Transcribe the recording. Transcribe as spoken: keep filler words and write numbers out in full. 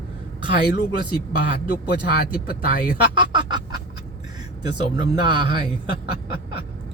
ไข่ลูกละสิบบาท ยุคประชาธิปไตย จะสมน้ำหน้าให้